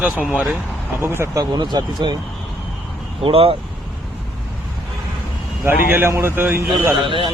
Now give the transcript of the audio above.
सोमवार आहे. हा बघू शकता, घोणस जातीचं आहे. थोडा गाडी गेल्यामुळे तर इंजुर्ड झाले.